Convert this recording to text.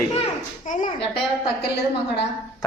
ఎట్టయ్యా తగ్గలేదు మాకడ.